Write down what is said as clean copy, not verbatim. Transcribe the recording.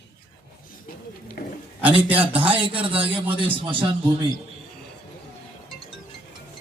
आणि त्या 10 एकर जागेमध्ये स्मशानभूमी.